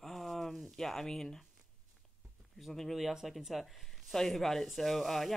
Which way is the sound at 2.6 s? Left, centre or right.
Centre.